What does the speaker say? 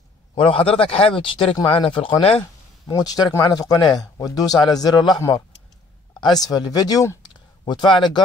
ولو حضرتك حابب تشترك معانا في القناة، ممكن تشترك معانا في القناة وتدوس على الزر الأحمر أسفل الفيديو وتفعل الجرس.